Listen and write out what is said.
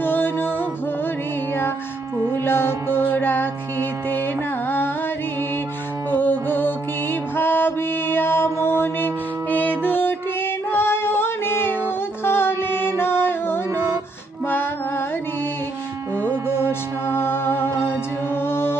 তনু ভরিয়া পুলক রাখিতে নারী। ওগো কি ভাবিয়া মনে এ দুটি নয়নে উথলে নয়ন বারি। ওগো সজন।